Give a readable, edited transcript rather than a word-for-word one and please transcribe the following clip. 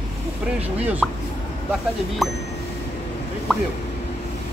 O prejuízo da academia. Vem comigo.